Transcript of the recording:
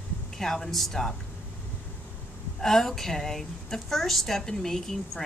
Calvin stopped. Okay, the first step in making